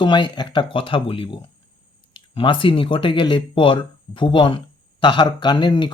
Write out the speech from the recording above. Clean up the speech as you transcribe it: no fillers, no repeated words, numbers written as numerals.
তোমায় একটা কথা বলিব। মাসি নিকটে গেলে পর ভুবন তাহার কানের নিকট।